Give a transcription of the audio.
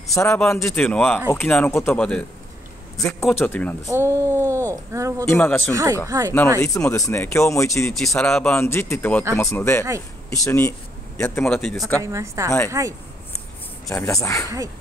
サラバンジというのは、沖縄の言葉で絶好調という意味なんです。おー、なるほど。今が旬とか。なので、いつもですね、今日も一日サラバンジって言って終わってますので、一緒にやってもらっていいですか？わかりました。はい。はい。じゃあ皆さん、